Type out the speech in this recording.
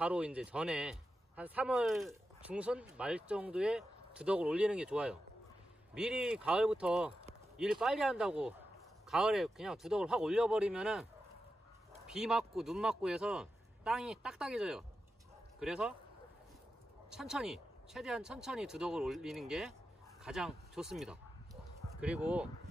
바로 이제 전에 한 3월 중순 말 정도에 두덕을 올리는 게 좋아요. 미리 가을부터 일 빨리 한다고 가을에 그냥 두덕을 확 올려버리면은 비 맞고 눈 맞고 해서 땅이 딱딱해져요. 그래서 천천히, 최대한 천천히 두덕을 올리는 게 가장 좋습니다. 그리고